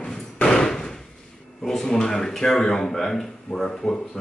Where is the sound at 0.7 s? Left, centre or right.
Centre.